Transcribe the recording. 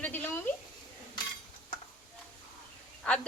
দিলাম আমি। আর।